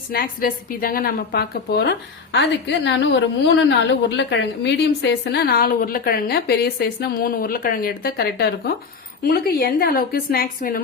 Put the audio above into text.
Snacks recipe தாங்க நம்ம பார்க்க போறோம். அதுக்கு நான் ஒரு 3-4 உருளைக்கிழங்கு, மீடியம் சைஸ்னா 4 உருளைக்கிழங்கு, பெரிய சைஸ்னா 3 உருளைக்கிழங்கு எடுத்தால் கரெக்டாக இருக்கும். உங்களுக்கு எந்த அளவுக்கு ஸ்நாக்ஸ் வேணுமோ.